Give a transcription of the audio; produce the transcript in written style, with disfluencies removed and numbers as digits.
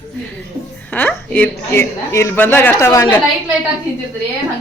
ಹಾಂ, ಇಲ್ಲಿ ಬಂದಾಗ ಅಷ್ಟವ ಹಂಗ. ಲೈಟ್ ಲೈಟ್ ಆಗಿ ತಿಂತಿರ್ತೀರಿ ಏನ್.